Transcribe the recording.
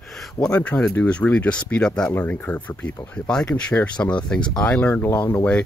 What I'm trying to do is really just speed up that learning curve for people. If I can share some of the things I learned along the way,